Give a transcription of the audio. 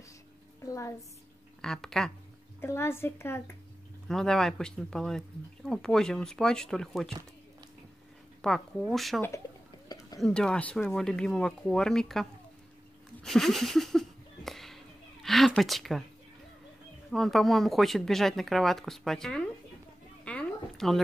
Глаз. Апка. Глазы как. Ну давай, пусть он половит. О, позже он спать, что ли, хочет. Покушал. Да, своего любимого кормика. Апочка. Он, по-моему, хочет бежать на кроватку спать. Он.